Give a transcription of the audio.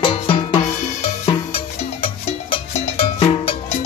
(no speech)